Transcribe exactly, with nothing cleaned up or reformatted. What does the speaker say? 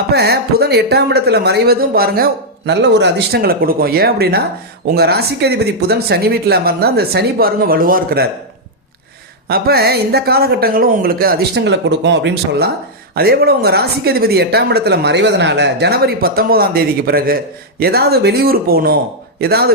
அப்போ புதன் எட்டாம் இடத்துல மறைவதும் பாருங்க நல்ல ஒரு அதிர்ஷ்டங்களை கொடுக்கும். ஏன் அப்படின்னா உங்கள் ராசிக்கு அதிபதி புதன் சனி வீட்டில் அமர்ந்தால் அந்த சனி பாருங்க வலுவாக இருக்கிறார். அப்போ இந்த காலகட்டங்களும் உங்களுக்கு அதிர்ஷ்டங்களை கொடுக்கும் அப்படின்னு சொல்லலாம். அதே போல் உங்கள் ராசிக்கு அதிபதி எட்டாம் இடத்துல மறைவதனால ஜனவரி பத்தொம்போதாம் தேதிக்கு பிறகு ஏதாவது வெளியூர் போகணும், ஏதாவது.